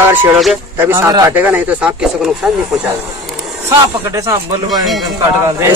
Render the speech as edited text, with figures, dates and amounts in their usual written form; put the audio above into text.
अगर छेड़ोगे तभी सांप काटेगा, नहीं तो सांप किसी को नुकसान नहीं पहुंचाएगा। सांप पकड़े, सांप बल काट।